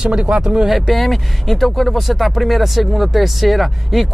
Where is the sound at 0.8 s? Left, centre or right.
Centre.